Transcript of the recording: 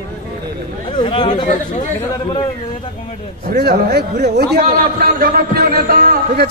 আমার আপনার জনপ্রিয় নেতা।